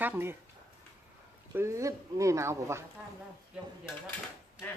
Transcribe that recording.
ขั้นนี่ ปื๊ดนี่หนาวผมปะ เดี๋ยวเดี๋ยวนะ